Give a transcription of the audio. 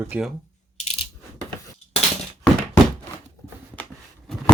볼게요.